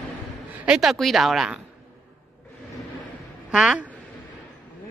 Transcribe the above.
你住几楼啦？哈？